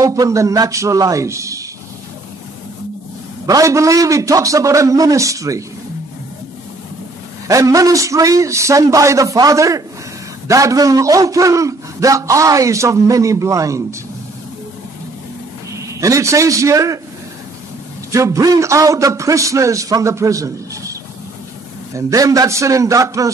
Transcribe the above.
Open the natural eyes. But I believe it talks about a ministry. A ministry sent by the Father that will open the eyes of many blind. And it says here, to bring out the prisoners from the prisons, and them that sit in darkness.